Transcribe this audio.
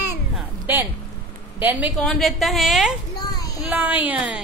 हाँ, Dane. Dane में कौन रहता है? लायन।